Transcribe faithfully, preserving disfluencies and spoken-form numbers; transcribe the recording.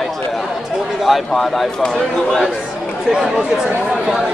To iPod, iPhone, whatever. Taking a look at some.